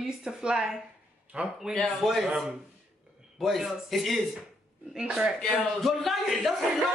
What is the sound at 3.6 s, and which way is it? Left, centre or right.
Speech, centre.